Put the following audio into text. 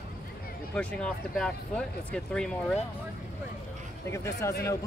You're pushing off the back foot. Let's get 3 more reps. Think of this as an oblique.